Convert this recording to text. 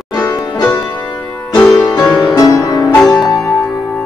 (no speech)